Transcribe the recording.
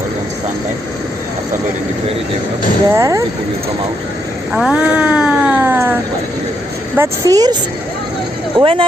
Golden sunlight. After loading the ferry, they will people will come out. Ah. But first, when I